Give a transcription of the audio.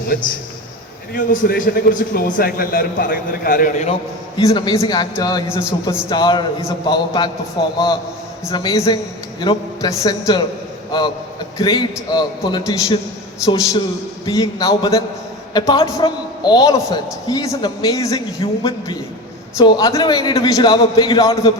Much. എനിക്ക് തോന്നുന്നു സുരേഷിനെ കുറിച്ച് close ആയിട്ടുള്ള എല്ലാവരും പറയുന്ന ഒരു കാര്യമാണ്, he's an amazing actor, he's a superstar, he's a power packed performer, he's an amazing presenter, great politician, social being now. But then apart from all of it, he is an amazing human being. So അതിനു വേണ്ടിയിട്ട് we should have a big round of.